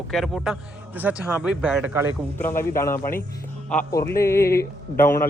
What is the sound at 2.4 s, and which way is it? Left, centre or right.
Speech, centre.